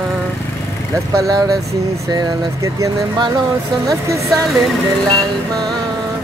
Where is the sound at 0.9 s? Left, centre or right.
Right.